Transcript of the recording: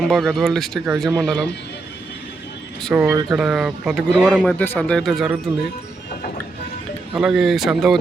Gadwal district, Ieeja మండలం. So ఇక్కడ ప్రతి గురువారం అయితే సంత అయితే జరుగుతుంది. అలాగే ఈ సంత.